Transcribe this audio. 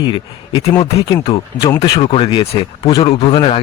ভিড় ইতিমধ্যেই কিন্তু জমতে শুরু করে দিয়েছে। পুজোর উদ্বোধনের আগে।